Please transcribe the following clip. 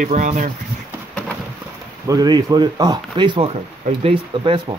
Paper on there. Look at these. Look at, oh, baseball card. A baseball.